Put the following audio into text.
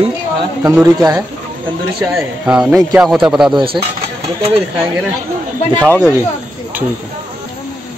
तंदूरी क्या है? तंदूरी चाय है। हाँ नहीं, क्या होता है बता दो ऐसे। रुको भी दिखाएंगे ना। दिखाओगे भी? ठीक है।